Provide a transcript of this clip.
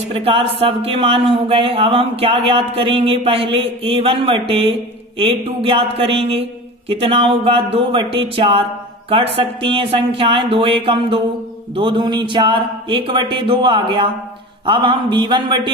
इस प्रकार सबके मान हो गए। अब हम क्या ज्ञात करेंगे, पहले a1 बटे a2 ज्ञात करेंगे। कितना होगा, 2/4। कट सकती हैं संख्याएं, 2 एकम 2, 2 दूनी 4, 1/2 आ गया। अब हम b1 बटे